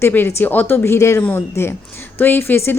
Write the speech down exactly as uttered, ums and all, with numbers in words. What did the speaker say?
পেরেছি অত ভিড়ের মধ্যে। তো এই ফেসিলিটি।